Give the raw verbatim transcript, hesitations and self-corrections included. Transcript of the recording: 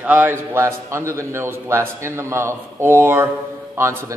Eyes, blast under the nose, blast in the mouth, or onto the